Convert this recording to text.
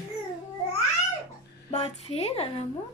بعد في أنا مو.